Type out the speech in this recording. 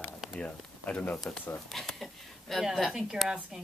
Yeah, I don't know if that's a... Yeah, I think you're asking.